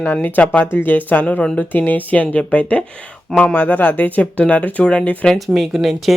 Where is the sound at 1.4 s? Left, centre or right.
Centre.